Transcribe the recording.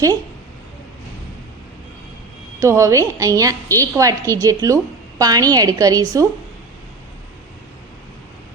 છે. તો હવે અહીંયા એક વાટકી જેટલું પાણી એડ કરીશું.